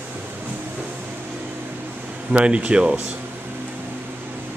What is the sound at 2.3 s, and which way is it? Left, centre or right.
Speech, right.